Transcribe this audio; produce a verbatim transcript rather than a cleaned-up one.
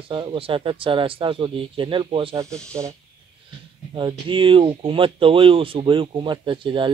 وساطت سره، ستاسو د چینل په وساطت سره دی حکومت ته وایو، صوبایي حکومت ته، چې دا.